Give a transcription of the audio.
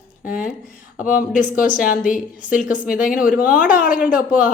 അപ്പം ഡിസ്കോ ശാന്തി, സിൽക്ക് സ്മിത, ഇങ്ങനെ ഒരുപാട് ആളുകളുടെ ഒപ്പം.